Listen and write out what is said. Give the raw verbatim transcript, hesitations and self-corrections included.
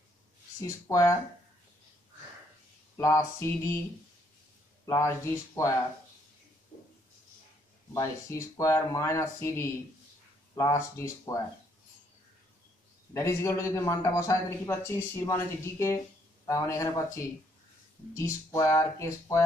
C square plus CD plus D square by C square minus CD plus D square that is equal to যদি মানটা বসায় তাহলে কি পাচ্ছি? সির মান হচ্ছে ডি কে, তার মানে এখানে পাচ্ছি ডি স্কোয়ার কে স্কোয়ার।